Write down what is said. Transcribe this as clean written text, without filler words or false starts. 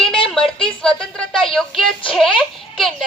મળતી સ્વતંત્રતા યોગ્ય છે કે?